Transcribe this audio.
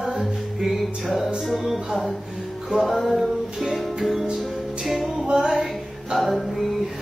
ให้เธอสัมผัสความคิดของฉันทิ้งไว้อาจมี